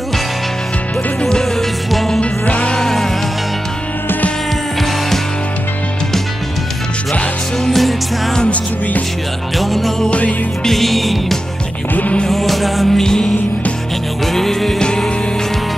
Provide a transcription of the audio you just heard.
But the words won't rhyme. Tried so many times to reach you, I don't know where you've been, and you wouldn't know what I mean anyway.